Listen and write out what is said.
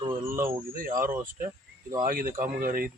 ಎಲ್ಲ ಹೋಗಿದೆ. ಯಾರು ಅಷ್ಟೇ ಇದು ಆಗಿದೆ ಕಾಮಗಾರಿ.